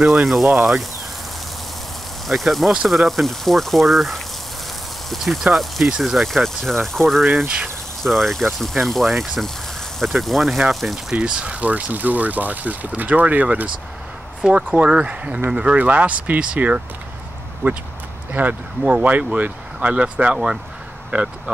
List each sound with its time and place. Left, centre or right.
0.0 s speech: centre
2.2 s speech: centre
6.1 s speech: centre
7.4 s speech: centre
8.0 s speech: centre
11.1 s speech: centre
14.7 s speech: right
17.6 s speech: right